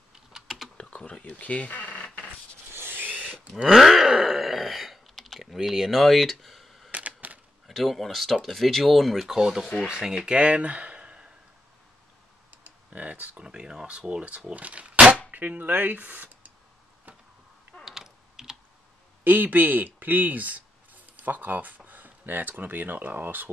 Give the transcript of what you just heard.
.co.uk. Getting really annoyed. I don't want to stop the video and record the whole thing again. It's going to be an arsehole this whole fucking life. eBay, please. Fuck off. Nah, it's going to be an utter arsehole.